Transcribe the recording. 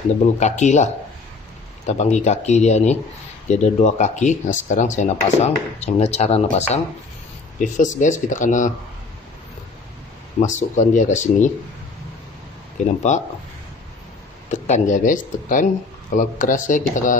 Double kaki lah. Kita panggil kaki dia ni. Dia ada dua kaki. Nah, sekarang saya nak pasang. Macam mana cara nak pasang? Okay, first guys, kita kena masukkan dia kat sini. Okay, nampak? Tekan je guys, tekan. Kalau keras ya, kita